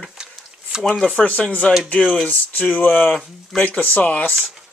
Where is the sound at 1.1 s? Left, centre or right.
Left.